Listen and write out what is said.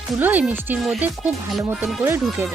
এই মিষ্টির মধ্যে খুব ভালো মতন করে ঢুকে যায়।